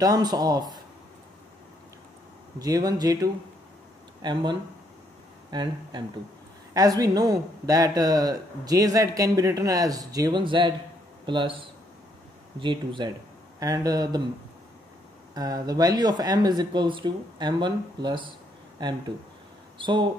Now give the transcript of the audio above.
Terms of J1, J2, M1 and M2. As we know that JZ can be written as J1Z plus J2Z, and the value of M is equals to M1 plus M2. So